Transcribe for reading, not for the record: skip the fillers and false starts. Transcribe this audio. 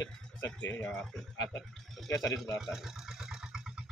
सकते हैं यहाँ आकर तो कैसा रिजल्ट आता है।